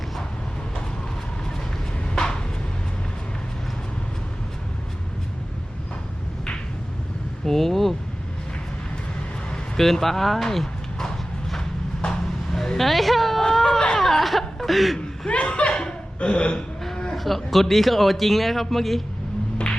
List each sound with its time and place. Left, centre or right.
2.1 s a sound: centre
7.4 s vehicle: centre
9.7 s a sound: centre
13.4 s baby cry: centre
14.0 s chuckle: centre
15.3 s chuckle: left
17.2 s a man's voice: centre